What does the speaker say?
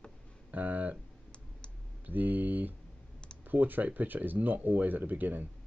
The portrait picture is not always at the beginning.